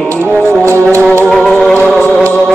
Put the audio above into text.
Ngô.